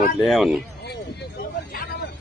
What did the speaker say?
หมดแล้วนี่